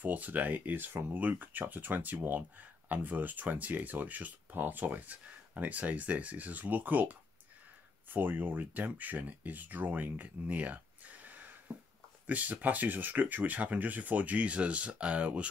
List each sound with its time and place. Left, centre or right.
0.0 s speech: right